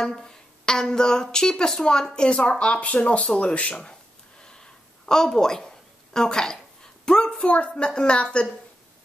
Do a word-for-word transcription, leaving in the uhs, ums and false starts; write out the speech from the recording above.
And the cheapest one is our optional solution. Oh boy. Okay. Brute force method.